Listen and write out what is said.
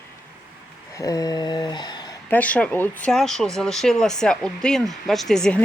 Перша оця, що залишилася один, бачите, зігни.